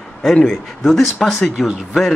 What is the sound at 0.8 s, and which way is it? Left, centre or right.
Speech, centre.